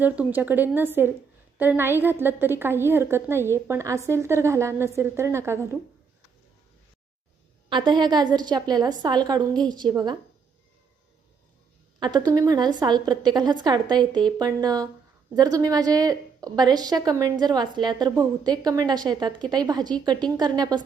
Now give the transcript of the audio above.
जर तुमच्याकडे नसेल तर नाही घातलं तरी काही हरकत नाही आहे, पण असेल तर घाला, नसेल तर नका घालू. आता ह्या गाजरची आपल्याला साल काढून घ्यायची आहे बघा. आता तुम्ही म्हणाल साल प्रत्येकालाच काढता येते, पण जर तुम्ही माझे बऱ्याचशा कमेंट जर वाचल्या तर बहुतेक कमेंट अशा येतात की ताई भाजी कटिंग करण्यापासून.